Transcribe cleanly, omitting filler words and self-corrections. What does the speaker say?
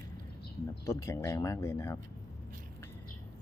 ต้นแข็งแรงมากเลยนะครับ